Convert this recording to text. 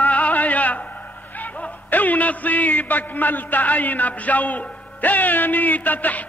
ونصيبك ما التقينا بجو تاني تتحت.